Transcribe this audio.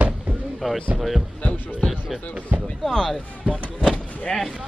Hai să vedem. Stai ușor, stai ușor, stai ușor. Are.